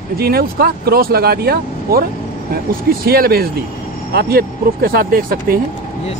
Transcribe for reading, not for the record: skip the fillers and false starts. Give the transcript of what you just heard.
जी ने उसका क्रॉस लगा दिया और उसकी सीएल भेज दी। आप ये प्रूफ के साथ देख सकते हैं। ये।